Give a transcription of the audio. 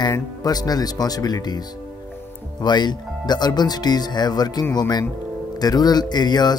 And personal responsibilities. While the urban cities have working women, the rural areas